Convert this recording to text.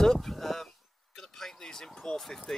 Up, going to paint these in POR 15.